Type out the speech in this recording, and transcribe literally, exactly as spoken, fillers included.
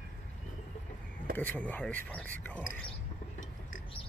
That's one of the hardest parts of golf.